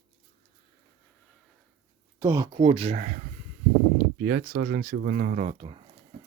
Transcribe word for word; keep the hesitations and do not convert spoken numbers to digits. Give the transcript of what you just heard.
Так, отже, п'ять саджанців винограду.